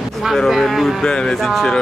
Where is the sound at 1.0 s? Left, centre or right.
Centre.